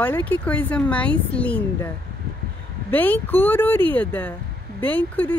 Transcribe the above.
Olha que coisa mais linda. Bem colorida, bem colorida.